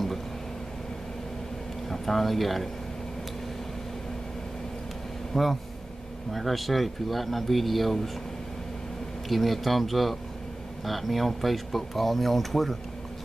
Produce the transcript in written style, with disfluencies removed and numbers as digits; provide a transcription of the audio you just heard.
But I finally got it. Well, like I said, if you like my videos, give me a thumbs up. Like me on Facebook, follow me on Twitter.